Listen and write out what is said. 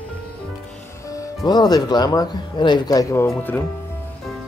We gaan het even klaarmaken en even kijken wat we moeten doen.